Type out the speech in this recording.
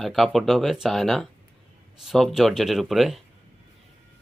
আর কাপড়টা হবে চায়না সব জর্জেটের উপরে।